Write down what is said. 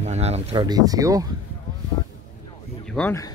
Már nálam tradíció. Így van.